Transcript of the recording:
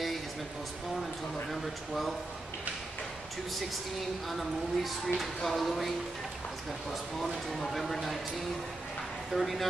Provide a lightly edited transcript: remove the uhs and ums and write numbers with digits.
Has been postponed until November 12th. 216 Anamuli Street in Kahului has been postponed until November 19th. 39